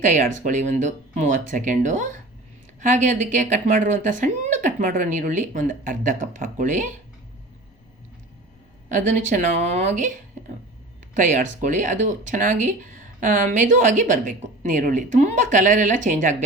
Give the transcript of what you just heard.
ಕೈ ಆಡಿಸ್ಕೊಳ್ಳಿ ಒಂದು 30 ಸೆಕೆಂಡು. ಹಾಗೆ ಅದಕ್ಕೆ ಕಟ್ ಮಾಡಿರುವಂಥ ಸಣ್ಣ ಕಟ್ ಮಾಡಿರೋ ನೀರುಳ್ಳಿ ಒಂದು ಅರ್ಧ ಕಪ್ ಹಾಕ್ಕೊಳ್ಳಿ. ಅದನ್ನು ಚೆನ್ನಾಗಿ ಕೈ ಆಡಿಸ್ಕೊಳ್ಳಿ. ಅದು ಚೆನ್ನಾಗಿ ಮೆದುವಾಗಿ ಬರಬೇಕು ನೀರುಳ್ಳಿ, ತುಂಬ ಕಲರೆಲ್ಲ ಚೇಂಜ್ ಆಗಬೇಕು.